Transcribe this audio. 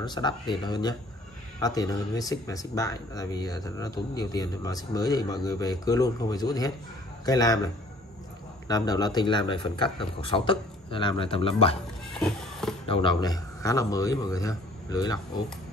Nó sẽ đắt tiền hơn nhé, đắt tiền hơn với xích và xích bãi, tại vì nó tốn nhiều tiền. Mà xích mới thì mọi người về cưa luôn, không phải rũ gì hết. Cây lam này, lam đầu la tinh, lam này phần cắt tầm khoảng 6 tấc, lam này tầm 57. Đầu đầu này khá là mới mọi người thấy không, lưới lọc ốp.